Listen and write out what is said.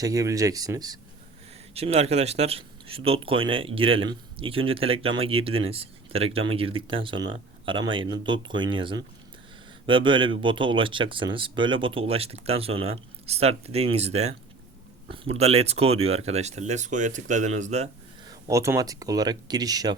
Çekebileceksiniz. Şimdi arkadaşlar, şu Dotcoin'e girelim. İlk önce Telegram'a girdiniz. Telegram'a girdikten sonra arama yerine Dotcoin yazın. Ve böyle bir bota ulaşacaksınız. Böyle bota ulaştıktan sonra start dediğinizde burada "Let's go" diyor arkadaşlar. Let's go'ya tıkladığınızda otomatik olarak giriş yap.